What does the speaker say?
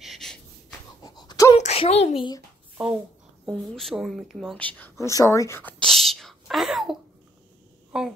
Don't kill me. Oh, sorry, Mickey Mouse. I'm sorry. Ow. Oh.